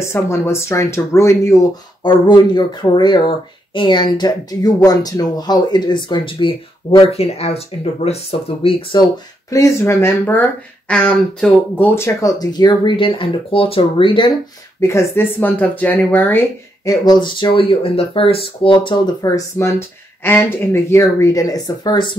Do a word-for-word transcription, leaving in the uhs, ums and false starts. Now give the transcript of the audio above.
Someone was trying to ruin you or ruin your career, and you want to know how it is going to be working out in the rest of the week. So please remember um, to go check out the year reading and the quarter reading, because this month of January, it will show you in the first quarter, the first month, and in the year reading, it's the first